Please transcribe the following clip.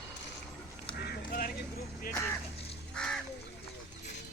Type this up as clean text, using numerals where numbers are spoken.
దీనికి ఒక్కదానికి group create చేసిన.